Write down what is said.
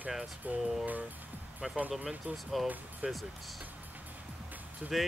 For my Fundamentals of Physics. Today